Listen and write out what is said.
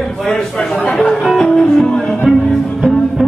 First.